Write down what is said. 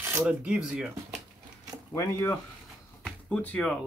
What it gives you when you put your